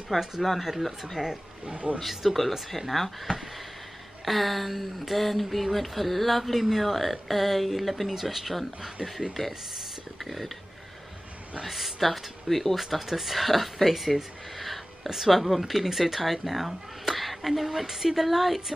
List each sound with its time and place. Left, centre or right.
0.4 s speech: centre
1.1 s speech: centre
2.0 s speech: centre
4.2 s speech: centre
11.6 s speech: centre
12.7 s speech: centre